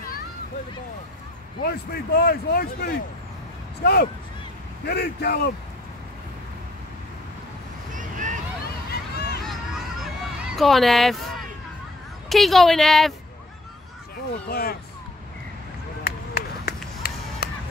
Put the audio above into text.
Play the ball. Line speed, boys, line speed. Let's go. Get in, Callum. Go on, Ev. Keep going, Ev. Forward pass.